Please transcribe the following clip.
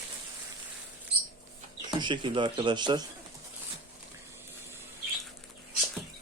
Şu şekilde arkadaşlar.